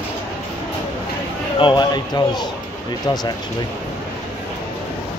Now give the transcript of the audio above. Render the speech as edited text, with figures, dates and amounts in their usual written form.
Oh, it does. It does actually.